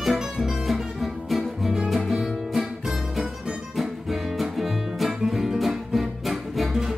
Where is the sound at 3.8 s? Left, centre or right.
Centre.